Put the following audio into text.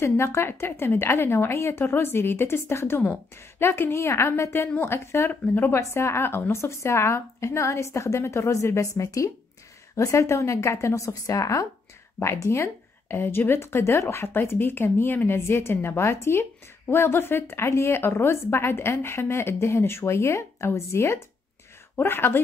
النقع تعتمد على نوعية الرز اللي تستخدمه، لكن هي عامة مو أكثر من ربع ساعة أو نصف ساعة. هنا أنا استخدمت الرز البسمتي، غسلته ونقعته نصف ساعة. بعدين جبت قدر وحطيت بيه كمية من الزيت النباتي وضفت عليه الرز بعد أن حمى الدهن شوية أو الزيت، وراح أضيف.